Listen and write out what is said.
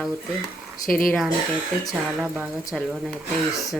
తాగితే శరీరానికి అయితే చాలా బాగా చలువనైతే ఇస్తుంది.